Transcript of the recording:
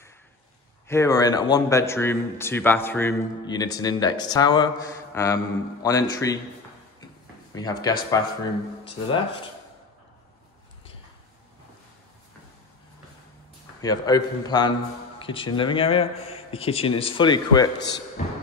Here we're in a one bedroom, two bathroom unit in Index Tower. On entry, we have guest bathroom to the left. We have open plan kitchen living area. The kitchen is fully equipped.